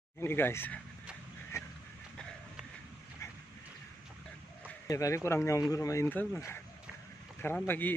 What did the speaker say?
Ini guys. Ya tadi kurang nyambung sama internet karena pagi.